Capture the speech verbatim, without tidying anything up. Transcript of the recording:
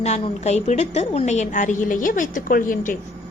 நான் உன் கைப்பிடித்து உன்னை என் அருகிலேயே வைத்துக் கொள்கின்றேன்.